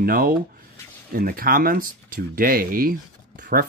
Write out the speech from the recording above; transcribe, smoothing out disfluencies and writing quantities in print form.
Know in the comments today.